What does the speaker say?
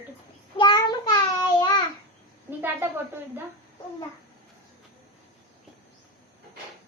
జామకాయ. నీకట్ట బొట్టు ఇద్దా. ఉందా?